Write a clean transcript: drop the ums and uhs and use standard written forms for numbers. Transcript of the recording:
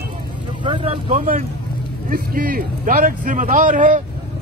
कि federal government इसकी direct जिम्मेदार है।